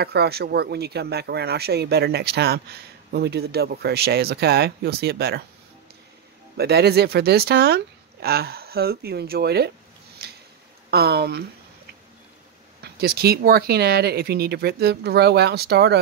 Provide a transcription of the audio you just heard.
Across your work when you come back around. I'll show you better next time when we do the double crochets, okay? You'll see it better. But that is it for this time. I hope you enjoyed it. Just keep working at it. If you need to rip the row out and start